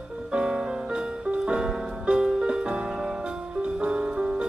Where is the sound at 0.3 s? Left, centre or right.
Centre.